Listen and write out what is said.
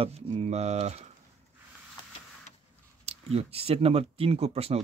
यो set number 3 को प्रश्न।